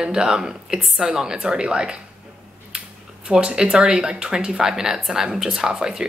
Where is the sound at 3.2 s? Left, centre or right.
Centre.